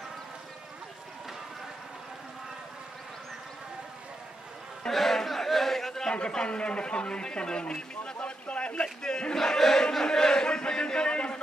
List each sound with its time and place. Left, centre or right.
4.8 s a sound: centre
6.0 s a man's voice: left
8.8 s crowd: centre